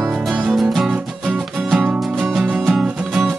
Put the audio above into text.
(no speech)